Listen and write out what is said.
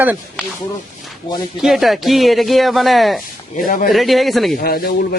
কি এটা? কি এটা কি মানে রেডি হয়ে গেছে নাকি? হ্যাঁ, এটা।